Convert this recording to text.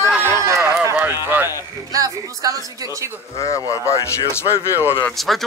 Ah, vai, vai. Não, eu fui buscar nos vídeos antigos. É, mano, vai, você vai ver, olha, você vai ter.